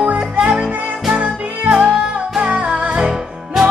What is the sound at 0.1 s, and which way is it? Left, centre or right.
Music, right.